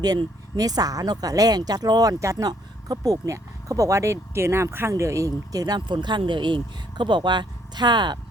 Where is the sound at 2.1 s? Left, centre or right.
Right.